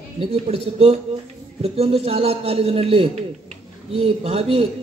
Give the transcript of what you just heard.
ನಿಗದಿಪಡಿಸಿದ್ದು, ಪ್ರತಿಯೊಂದು ಶಾಲಾ ಕಾಲೇಜಿನಲ್ಲಿ ಈ ಬಾವಿ.